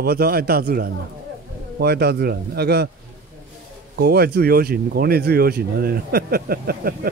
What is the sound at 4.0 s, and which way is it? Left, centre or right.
Speech, right.